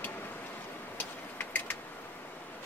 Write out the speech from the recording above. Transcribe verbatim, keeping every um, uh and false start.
(no speech)